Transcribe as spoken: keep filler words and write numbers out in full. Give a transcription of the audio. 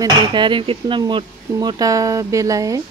मैं दिखा रही हूँ कितना मो, मोटा बेला है।